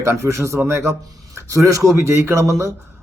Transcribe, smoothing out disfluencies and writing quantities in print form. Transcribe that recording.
Confusions വന്നേക്കാം. സുരേഷ് ഗോപി ജയിക്കണമെന്ന്